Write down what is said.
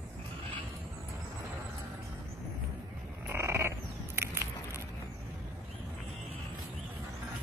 (no speech)